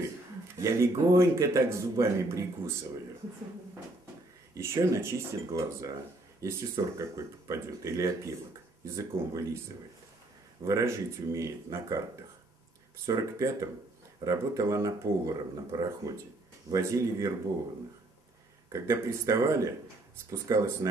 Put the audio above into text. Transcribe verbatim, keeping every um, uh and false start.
Я легонько так зубами прикусываю. Еще она чистит глаза, если сор какой попадет или опилок, языком вылизывает. Ворожить умеет на картах. В сорок пятом работала она поваром на пароходе, возили вербованных. Когда приставали, спускалась на